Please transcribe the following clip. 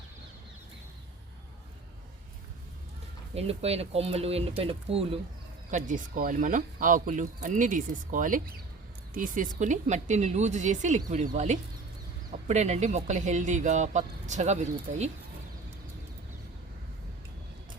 ఎండిపోయిన కొమ్మలు, ఎండిపోయిన పూలు కట్ చేసుకోవాలి మనం. ఆకులు అన్నీ తీసేసుకోవాలి. తీసేసుకుని మట్టిని లూజు చేసి లిక్విడ్ ఇవ్వాలి. అప్పుడేనండి మొక్కలు హెల్దీగా పచ్చగా పెరుగుతాయి.